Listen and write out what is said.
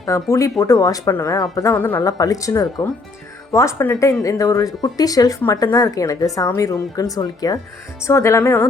புளி போட்டு வாஷ் பண்ணுவேன். அப்போ தான் வந்து நல்லா பளிச்சுன்னு இருக்கும். வாஷ் பண்ணிவிட்டு இந்த ஒரு குட்டி ஷெல்ஃப் மட்டும்தான் இருக்குது எனக்கு சாமி ரூமுக்குன்னு சொல்லிக்க. ஸோ அதெல்லாமே நான் வந்து